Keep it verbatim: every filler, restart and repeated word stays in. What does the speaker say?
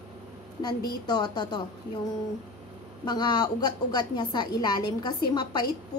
Nandito, to, to, yung mga ugat-ugat niya sa ilalim kasi mapait po.